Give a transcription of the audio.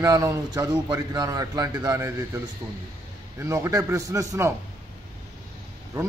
నువ్వు చదువు పరిజ్ఞానం ఎట్లాంటిదా అనేది తెలుస్తుంది. నిన్ను ఒకటే ప్రశ్నిస్తున్నాం.